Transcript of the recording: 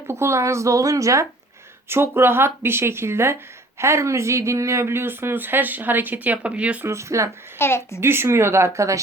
Bu kulağınızda olunca çok rahat bir şekilde her müziği dinleyebiliyorsunuz. Her hareketi yapabiliyorsunuz filan. Evet. Düşmüyordu arkadaşlar.